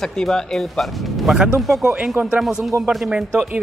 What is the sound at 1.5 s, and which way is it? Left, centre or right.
Speech, centre.